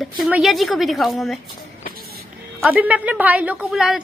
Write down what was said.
फिर मैया जी को भी दिखाऊंगा मैं। अभी मैं अपने भाई लोग को बुला।